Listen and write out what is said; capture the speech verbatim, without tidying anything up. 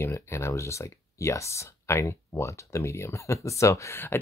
And I was just like, yes, I want the medium. So I